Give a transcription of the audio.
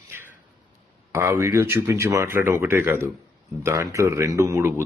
ఆ వీడియో చూపించి మాట్లాడడం ఒకటే కాదు, దాంట్లో 2-3.